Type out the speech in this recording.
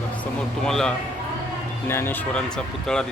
समोर तुम्हाला ज्ञानेश्वरांचा पुतळा.